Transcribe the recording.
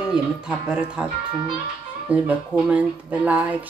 የምታበረታቱ በ comment፣ በ like።